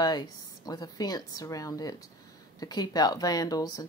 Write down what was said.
Base with a fence around it to keep out vandals and